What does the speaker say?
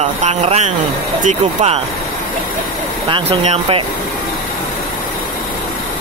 Tangerang, Cikupa. Langsung nyampe.